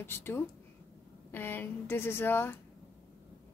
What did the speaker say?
Too. And this is a